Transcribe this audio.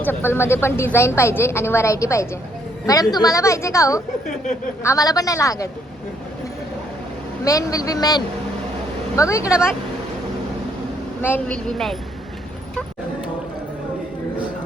चप्पलमध्ये पण डिझाईन पाहिजे आणि व्हरायटी पाहिजे. मॅडम, तुम्हाला पाहिजे का हो? आम्हाला पण नाही लागत. Men will be men. बघू इकडे बघ. Men will be men.